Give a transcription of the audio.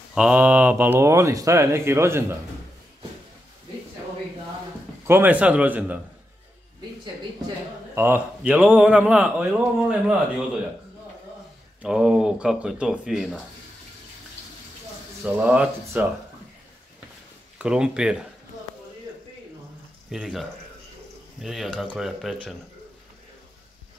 A, baloni, šta je, neki rođendan? Biće ovih dana. Kome je sad rođendan? Biće, biće. A, jel ovo onaj mladi odojak? O, kako je to fino. Salatica, krumpir. Vidi ga. Vidi ga kako je pečen.